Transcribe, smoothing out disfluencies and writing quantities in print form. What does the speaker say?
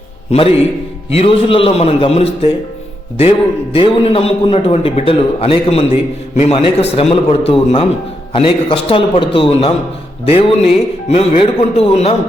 మరి ఈ రోజులలో మనం గమనిస్తే దేవుణ్ణి నమ్ముకున్నటువంటి బిడ్డలు అనేక మంది మేము అనేక శ్రమలు పడుతూ ఉన్నాం, అనేక కష్టాలు పడుతూ ఉన్నాం, దేవుణ్ణి మేము వేడుకుంటూ ఉన్నాం.